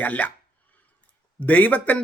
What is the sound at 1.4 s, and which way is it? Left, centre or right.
Speech, left.